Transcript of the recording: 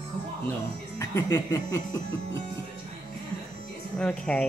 No. Okay.